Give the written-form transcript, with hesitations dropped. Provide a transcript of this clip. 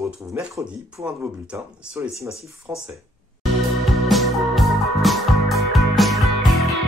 Retrouve mercredi pour un nouveau bulletin sur les six massifs français.